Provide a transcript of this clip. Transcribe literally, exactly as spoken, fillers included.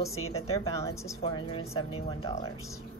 We'll see that their balance is four hundred seventy-one dollars.